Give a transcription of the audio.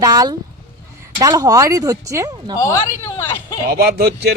ডাল ডাল হওয়ারই ধরছে না, হবার ধরছে।